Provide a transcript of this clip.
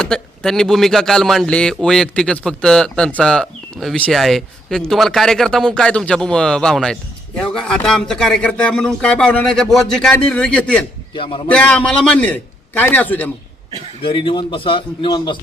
त्यांनी भूमिका काल मांडली, वैयक्तिकच फक्त त्यांचा विषय आहे. एक तुम्हाला कार्यकर्ता म्हणून काय तुमच्या भावना आहेत? हे बघा, आता आमचा कार्यकर्ता म्हणून काय भावना नाही, त्या बुवा जे काय निर्णय घेतील ते आम्हाला ते आम्हाला मान्य आहे, काय बी असू द्या मग. घरी निवांत बसा, निवांत बसा.